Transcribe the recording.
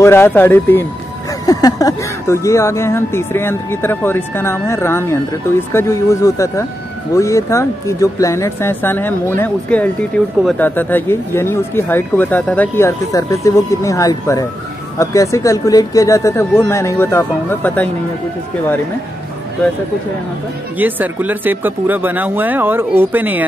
हो रहा 3:30। तो ये आ गए हम तीसरे यंत्र की तरफ और इसका नाम है राम यंत्र। तो इसका जो यूज़ होता था वो ये था कि जो प्लैनेट्स हैं, सन है, मून है, उसके एल्टीट्यूड को बताता था ये, यानी उसकी हाइट को बताता था कि अर्थ सरफेस से वो कितनी हाइट पर है। अब कैसे कैलकुलेट किया जाता था वो मैं नहीं बता पाऊंगा, पता ही नहीं है कुछ इसके बारे में। तो ऐसा कुछ है यहाँ पर। ये सर्कुलर शेप का पूरा बना हुआ है और ओपन एयर।